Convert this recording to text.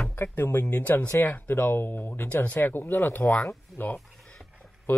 Cách từ mình đến trần xe, từ đầu đến trần xe cũng rất là thoáng. Đó. Với